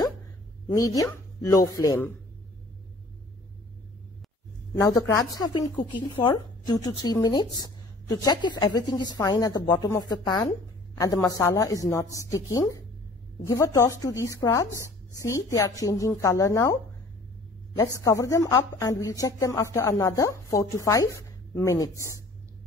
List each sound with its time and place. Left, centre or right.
0.7 s a woman's voice: centre
4.7 s a woman's voice: centre
18.0 s a woman's voice: centre